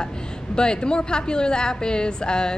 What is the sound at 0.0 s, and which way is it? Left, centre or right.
A woman's voice, centre.